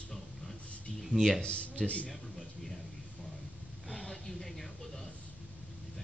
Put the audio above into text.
Stone, not steel. Yes, just... He never lets me have any fun. We let you hang out with us.